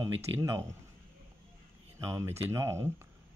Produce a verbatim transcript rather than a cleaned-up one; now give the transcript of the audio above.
Mete non. You know, mete non.